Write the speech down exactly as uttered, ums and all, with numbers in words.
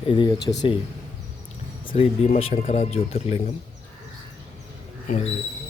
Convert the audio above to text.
ఇది వచ్చేసి శ్రీ భీమశంకర జ్యోతిర్లింగం. మరి